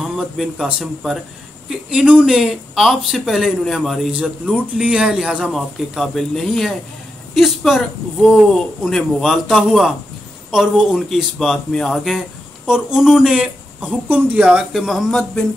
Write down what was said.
मोहम्मद बिन कासिम पर कि इन्होंने आपसे पहले इन्होंने हमारी इज्जत लूट ली है, लिहाजा हम आपके काबिल नहीं है। इस पर वो उन्हें मुगालता हुआ और वो उनकी इस बात में आ गए और उन्होंने हुक्म दिया कि मोहम्मद बिन।